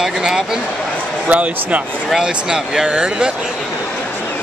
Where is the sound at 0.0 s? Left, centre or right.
Centre.